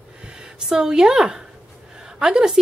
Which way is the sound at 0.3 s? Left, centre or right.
Centre.